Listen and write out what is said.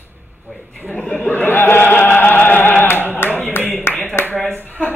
Wait. Don't you mean Antichrist?